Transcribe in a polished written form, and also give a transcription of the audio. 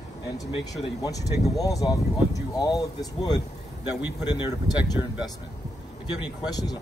And to make sure that once you take the walls off, you undo all of this wood that we put in there to protect your investment. If you have any questions on